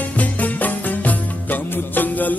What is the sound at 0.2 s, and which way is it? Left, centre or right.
Music, left.